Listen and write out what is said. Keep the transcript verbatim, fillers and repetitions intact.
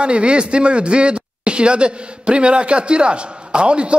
Vijesti imaju dvije do hiljade primjeraka tiraž. A oni to